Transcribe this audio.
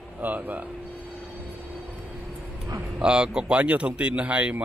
Rồi, và có quá nhiều thông tin hay mà.